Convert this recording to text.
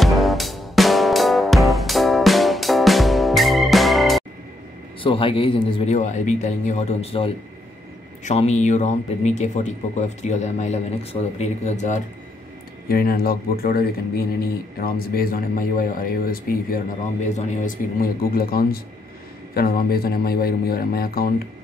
So hi guys, in this video I'll be telling you how to install Xiaomi EU ROM, Redmi K40, Poco F3 or the Mi 11X. So the prerequisites are, you're in an unlocked bootloader, you can be in any ROMs based on MIUI or AOSP. If you're on a ROM based on AOSP, remove your Google accounts. If you're on a ROM based on MIUI, remove your MI account.